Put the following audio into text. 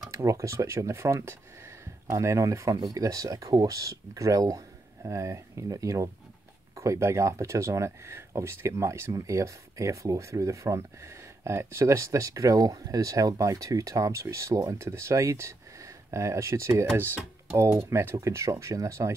Rocker switch on the front, and then on the front we've got this coarse grill, you know, quite big apertures on it, obviously to get maximum airflow through the front. So this grill is held by two tabs which slot into the side. I should say it is all metal construction, this.